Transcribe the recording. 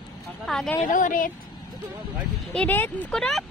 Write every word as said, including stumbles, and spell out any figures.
आ गए दो रेत, ये रेत को ना।